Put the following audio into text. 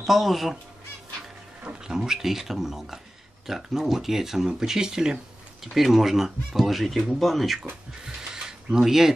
Паузу, потому что их там много. Так, ну вот, яйца мы почистили. Теперь можно положить их в баночку. Но яйца